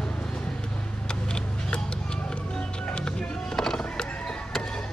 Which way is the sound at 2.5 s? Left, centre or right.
Left.